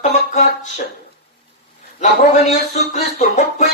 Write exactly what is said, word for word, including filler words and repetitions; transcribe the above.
మొట్టమొదటి నా ప్రభువైన యేసుక్రీస్తు ముప్పై.